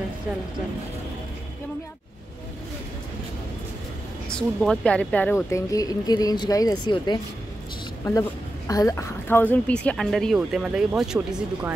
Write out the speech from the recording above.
चलो चलो। क्या मम्मी आप सूट बहुत प्यारे प्यारे होते हैं इनके रेंज गाइस ऐसी होते हैं, मतलब 1000 पीस के अंडर ही होते हैं। मतलब ये बहुत छोटी सी दुकान।